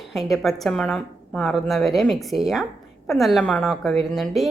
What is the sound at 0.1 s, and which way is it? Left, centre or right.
A woman's voice, centre.